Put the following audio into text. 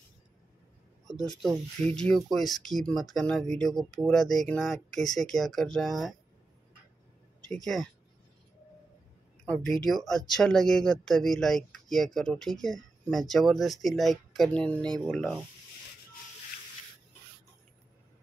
और दोस्तों वीडियो को स्किप मत करना, वीडियो को पूरा देखना कैसे क्या कर रहा है, ठीक है। और वीडियो अच्छा लगेगा तभी लाइक किया करो, ठीक है। मैं ज़बरदस्ती लाइक करने नहीं बोल रहा हूँ।